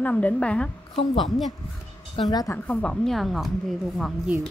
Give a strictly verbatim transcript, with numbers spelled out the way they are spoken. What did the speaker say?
năm đến ba h, không võng nha. Cần ra thẳng không võng nha, ngọn thì thuộc ngọn dịu.